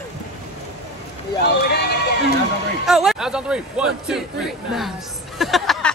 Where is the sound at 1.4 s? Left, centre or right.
Left.